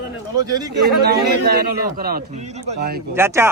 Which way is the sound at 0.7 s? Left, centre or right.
Right.